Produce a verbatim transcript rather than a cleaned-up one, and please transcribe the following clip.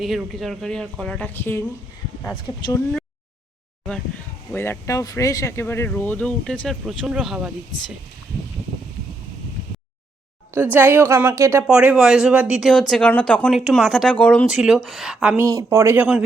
এদিকে রুটি তরকারি আর কলাটা খেয়ে নিই। আজকে প্রচণ্ড, আবার ওয়েদারটাও ফ্রেশ, একেবারে রোদও উঠেছে আর প্রচণ্ড হাওয়া দিচ্ছে। তো যাই হোক, আমাকে এটা পরে ভয়েস ওভার দিতে হচ্ছে, কারণ তখন একটু মাথাটা গরম ছিল। আমি পরে যখন।